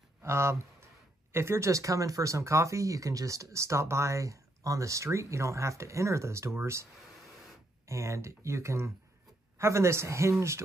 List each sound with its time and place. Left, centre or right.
0.2 s a sound: right
1.3 s speech: right
7.9 s speech: right